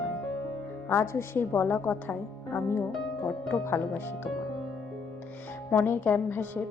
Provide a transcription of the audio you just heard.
আজও সেই বলা কথায় আমিও বড্ড ভালোবাসি তোমায়। মনের ক্যানভাসে।